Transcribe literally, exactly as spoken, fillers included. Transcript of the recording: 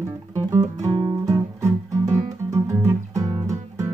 (no speech)